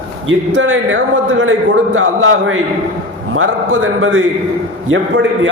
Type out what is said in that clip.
இத்தனை நியமத்துகளை கொடுத்த அல்லாஹ்வை மறப்பதென்பது எப்படி?